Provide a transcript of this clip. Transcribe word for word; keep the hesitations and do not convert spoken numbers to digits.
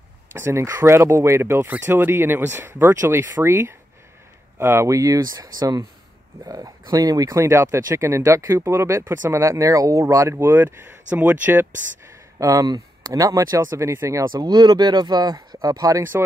It's an incredible way to build fertility, and it was virtually free. Uh, we used some uh, cleaning. We cleaned out the chicken and duck coop a little bit, put some of that in there, old rotted wood, some wood chips, um, and not much else of anything else. A little bit of, uh, uh, potting soil.